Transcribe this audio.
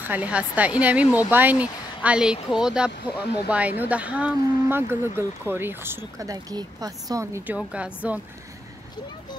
Хали ҳаста. Инами мобайни аллейкода, мобайнуда ҳама гулу гулкорӣ хушрӯ кардагӣ, фасон, иҷо газон.